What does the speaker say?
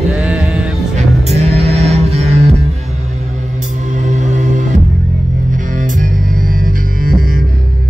Redemption.